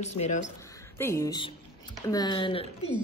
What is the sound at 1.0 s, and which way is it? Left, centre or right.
A woman's voice, centre.